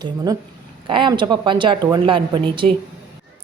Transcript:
म्हणून. काय आमच्या पप्पांची आठवण लहानपणीची.